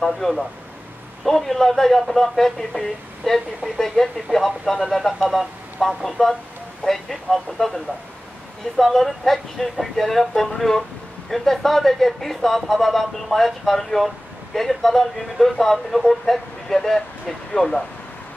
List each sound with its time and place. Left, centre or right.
0.2 s speech: centre